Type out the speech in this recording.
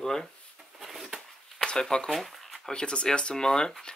Zwei Packungen. Habe ich jetzt das erste Mal.